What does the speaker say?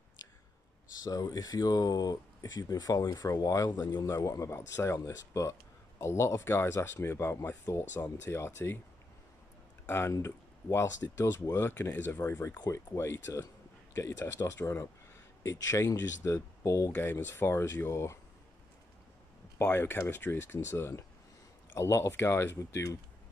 So if you've been following for a while, then you'll know what I'm about to say on this, but a lot of guys ask me about my thoughts on TRT, and whilst it does work and it is a very, very quick way to get your testosterone up, it changes the ball game as far as your biochemistry is concerned. A lot of guys would do